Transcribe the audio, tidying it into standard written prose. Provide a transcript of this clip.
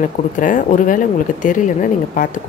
கொடுக்குறேன். ஒருவேளை உங்களுக்கு தெரியலன்னா நீங்கள் பார்த்துக்கோங்க.